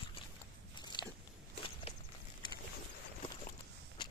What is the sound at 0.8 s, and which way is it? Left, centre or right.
Biting, centre.